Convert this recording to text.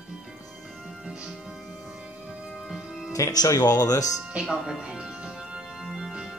Can't show you all of this. Take off her panties.